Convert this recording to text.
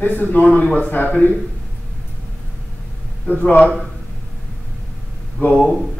This is normally what's happening. The drug go.